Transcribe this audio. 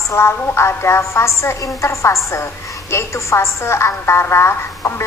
Selalu ada fase interfase, yaitu fase antara